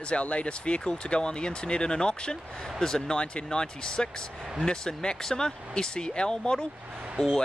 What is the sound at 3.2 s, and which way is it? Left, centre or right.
Speech, left.